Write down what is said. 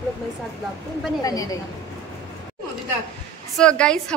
लोग मेरे साथ ब्लॉग पे बने रहिए। So guys.